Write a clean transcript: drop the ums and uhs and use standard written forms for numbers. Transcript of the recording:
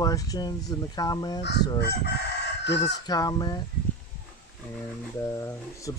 Questions in the comments or give us a comment and subscribe.